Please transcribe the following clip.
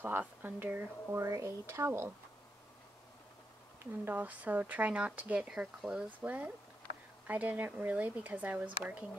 Cloth under or a towel. And also try not to get her clothes wet. I didn't really because I was working.